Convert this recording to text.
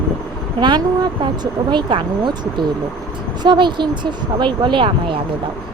রানু আর তার ছোটো ভাই কানুও ছুটে এলো। সবাই কিনছে, সবাই বলে আমায় আগে দাও।